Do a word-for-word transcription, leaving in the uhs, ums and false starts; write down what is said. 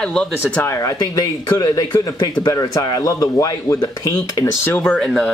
I love this attire. I think they could they couldn't have picked a better attire. I love the white with the pink and the silver and the